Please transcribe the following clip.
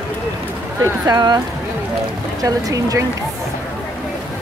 Sweet and sour, gelatine drinks.